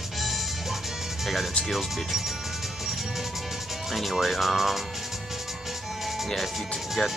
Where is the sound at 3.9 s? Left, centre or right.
Centre.